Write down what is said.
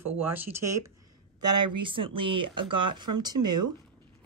Washi tape that I recently got from Temu.